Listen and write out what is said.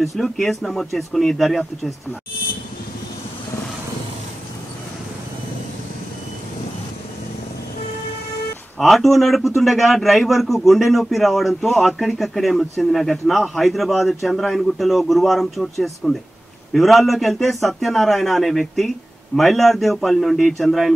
పోలీసులు కేసు నమోదు చేసుకుని దర్యాప్తు చేస్తున్నారు. ఆటో నడుపుతుండగా డ్రైవర్ కు గుండె నొప్పి రావడంతో అక్కడికక్కడే మృతి చెందిన ఘటన హైదరాబాద్ చంద్రాయనగుట్టలో గురువారం చోటు చేసుకుంది. వివరాల్లోకి వెళ్తే సత్యనారాయణ అనే వ్యక్తి మైలార్దేవ్పల్లి నుండి చంద్రాయన